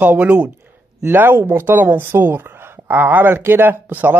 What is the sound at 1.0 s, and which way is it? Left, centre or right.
Speech, right.